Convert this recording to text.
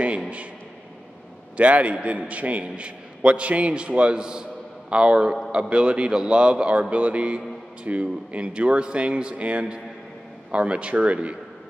Change. Daddy didn't change. What changed was our ability to love, our ability to endure things, and our maturity.